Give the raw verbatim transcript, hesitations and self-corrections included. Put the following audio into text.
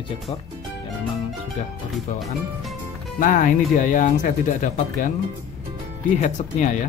Ejector ya, memang sudah ori bawaan. Nah, ini dia yang saya tidak dapatkan di headsetnya ya.